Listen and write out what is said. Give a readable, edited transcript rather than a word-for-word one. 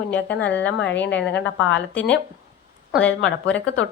മുന്നേയൊക്കെ നല്ല മഴയുണ്ടായിരുന്നു. കണ്ട പാലത്തിന്, അതായത് മടപ്പൂരൊക്കെ തൊട്ട്.